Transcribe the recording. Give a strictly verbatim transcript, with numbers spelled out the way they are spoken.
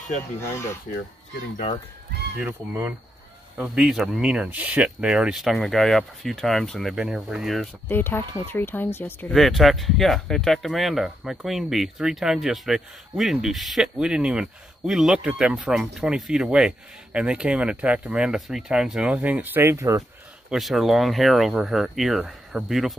Shed behind us here. It's getting dark. Beautiful moon. Those bees are meaner than shit. They already stung the guy up a few times, and they've been here for years. They attacked me three times yesterday. They attacked, yeah, they attacked Amanda, my queen bee, three times yesterday. We didn't do shit. We didn't even, we looked at them from twenty feet away, and they came and attacked Amanda three times, and the only thing that saved her was her long hair over her ear, her beautiful